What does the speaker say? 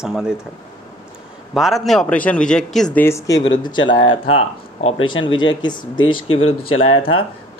संबंधित है। भारत ने ऑपरेशन विजय किस देश के विरुद्ध चलाया था? ऑपरेशन विजय किस देश के विरुद्ध चलाया था?